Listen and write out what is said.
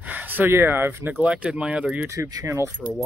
So yeah, I've neglected my other YouTube channel for a